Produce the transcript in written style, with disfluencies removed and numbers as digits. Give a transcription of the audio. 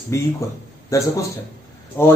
Be equal? That's a question. Or